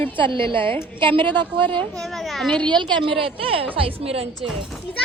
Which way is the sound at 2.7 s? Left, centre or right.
Centre.